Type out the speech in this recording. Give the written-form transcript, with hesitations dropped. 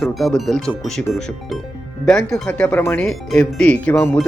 स्रोताबद्दल चौकशी करू शकतो. बँक खात्याप्रमाणे FD किंवा मुदत.